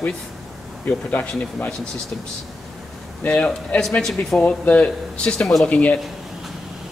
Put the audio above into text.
With your production information systems. Now, as mentioned before, the system we're looking at